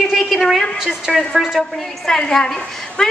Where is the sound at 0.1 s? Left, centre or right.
Centre.